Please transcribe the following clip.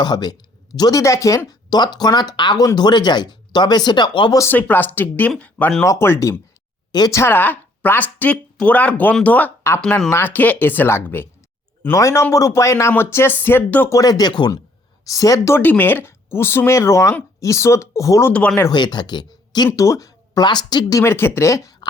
হবে। যদি দেখেন তৎক্ষণাৎ আগুন ধরে যায়, তবে সেটা অবশ্যই প্লাস্টিক ডিম বা নকল ডিম। এছাড়া প্লাস্টিক পোড়ার গন্ধ আপনার নাকে এসে লাগবে। 9 নম্বর উপায়ের নাম হচ্ছে সেদ্ধ করে দেখুন। সেদ্ধ ডিমের কুসুমের রং ঈষৎ হলুদ বর্ণের হয়ে থাকে, কিন্তু প্লাস্টিক ডিমের ক্ষেত্রে।